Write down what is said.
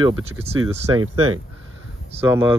But you can see the same thing. So I'm gonna